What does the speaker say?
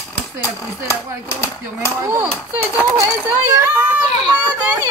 我洗了，规洗了，我来讲我中的，我哦，最终回所以啊，我要给你。